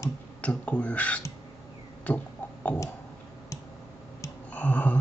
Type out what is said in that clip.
Вот такую штуку. Ага.